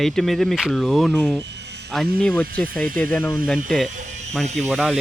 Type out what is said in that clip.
Site మీద మీకు లోను అన్నీ వచ్చే సైట్ ఏదైనా ఉందంటే మనకి వుడా.